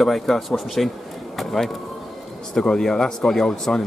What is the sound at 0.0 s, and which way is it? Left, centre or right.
Speech, centre.